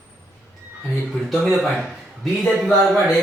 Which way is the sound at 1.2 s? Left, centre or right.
Centre.